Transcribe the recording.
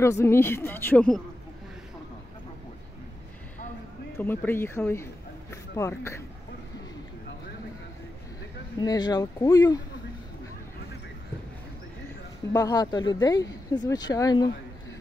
Розумієте, чому? То ми приїхали в парк. Не жалкую. Багато людей, звичайно.